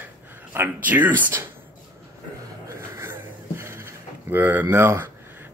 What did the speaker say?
I'm juiced. But no.